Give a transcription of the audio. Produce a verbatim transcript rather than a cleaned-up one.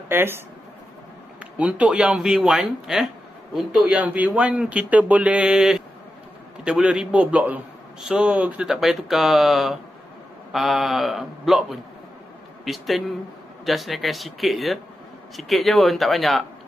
S. Untuk yang V one eh, untuk yang V one kita boleh kita boleh rebore blok tu. So kita tak payah tukar uh, blok pun. Piston just naikkan sikit je. Sikit je pun, tak banyak.